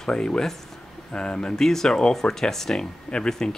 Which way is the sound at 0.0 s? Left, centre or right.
Centre.